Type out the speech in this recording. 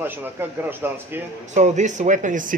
Как гражданские. So this weapon is.